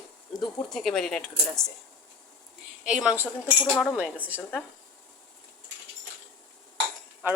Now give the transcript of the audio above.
দুপুর থেকে ম্যারিনেট করে রাখছি। এই মাংস কিন্তু পুরো নরম হয়ে গেছে শান্তা। আর।